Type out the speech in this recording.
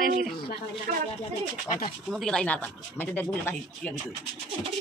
কোনো দিকে যাই না, মানে দেখবো তাই কি ভিতরে।